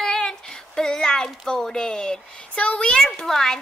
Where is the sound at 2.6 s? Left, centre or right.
Left.